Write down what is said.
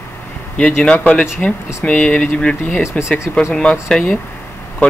ये जिन्ना कॉलेज है, इसमें ये एलिजिबिलिटी है, इसमें 60% मार्क्स चाहिए।